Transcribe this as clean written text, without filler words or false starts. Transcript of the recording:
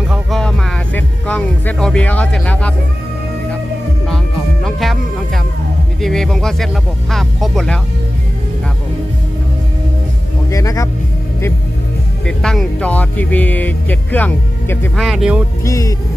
เขาก็มาเซ็ตกล้องเซ็ต OB เขาเสร็จแล้วครับ นี่ครับน้องของน้องแคมป์น้องแคมป์มีทีวีผมก็เซ็ตระบบภาพครบหมดแล้ว ครับผม โอเคนะครับที่ ติดตั้งจอทีวี7เครื่อง 75 นิ้วที่